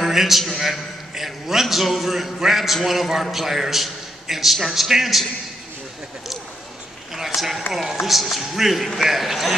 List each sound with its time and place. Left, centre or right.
0.0 s a man's voice: centre
7.2 s a man's voice: centre